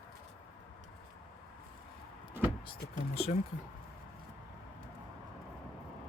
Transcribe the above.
Ось така машинка.